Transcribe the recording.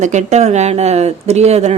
இந்த கெட்டவனான துரியோதனன்.